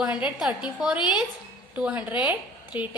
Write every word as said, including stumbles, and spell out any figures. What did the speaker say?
hundred thirty four is two hundred three.